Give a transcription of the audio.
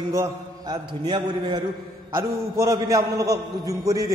ধুনীয়া পৰিৱেশ। আৰু ওপৰৰ পিনে আপোনালোকক জুম কৰি।